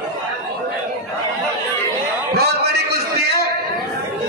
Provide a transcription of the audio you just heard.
बहुत बड़ी कुश्ती है।